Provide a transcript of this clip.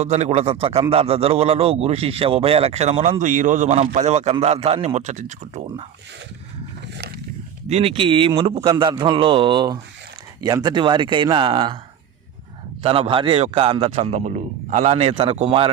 శుద్ధని గుణతత్వ కందార్థ దరువులలో గురు శిష్య ఉభయ లక్షణమునందు ఈరోజు మనం 10వ కందార్థాన్ని ముచ్చటించుకుంటూ ఉన్నాం. దీనికి మునుపు కందార్థంలో ఎంతటి వారికైనా తన భార్య యొక్క అందచందములు, అలానే తన కుమారుని